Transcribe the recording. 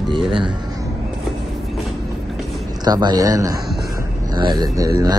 Né? Itabaiana. Ele não é.